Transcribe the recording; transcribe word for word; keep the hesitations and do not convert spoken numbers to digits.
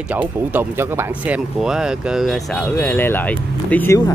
Chỗ phụ tùng cho các bạn xem của cơ sở Lê Lợi tí xíu ha.